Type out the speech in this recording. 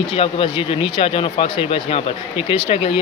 नीचे आपके पास ये जो नीचे आ जाओ ना फाल्क्स सेरेब्राई, यहाँ पर ये क्रिस्टा के।